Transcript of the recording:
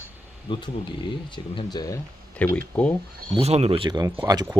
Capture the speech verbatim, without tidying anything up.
노트북이 지금 현재 되고 있고 무선으로 지금 아주 고.